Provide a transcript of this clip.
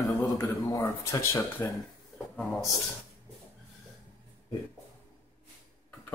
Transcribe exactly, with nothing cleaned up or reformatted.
A little bit of more of touch-up than almost it.